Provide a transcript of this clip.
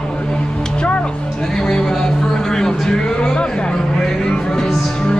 Charles! Anyway, without further ado, we're waiting for the